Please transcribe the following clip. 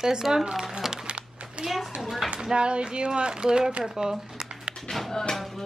This one? He has to work. Natalie, do you want blue or purple? Blue.